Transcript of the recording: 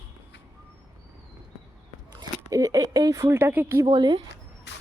এই ফুলটাকে কি বলে?